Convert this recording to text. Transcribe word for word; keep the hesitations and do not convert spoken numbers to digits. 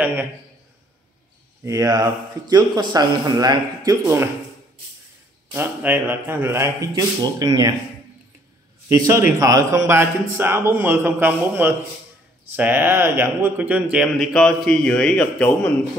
Nha. Thì uh, phía trước có sân hành lang phía trước luôn này. Đó, đây là cái hành lang phía trước của căn nhà. Thì số điện thoại không ba chín sáu bốn mươi không không bốn mươi sẽ dẫn quý cô chú anh chị em mình đi coi. Khi vừa ý gặp chủ mình.